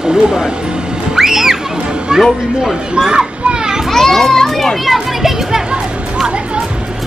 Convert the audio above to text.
Nobody. No remorse, man. No remorse. I'm gonna get you back. Let go.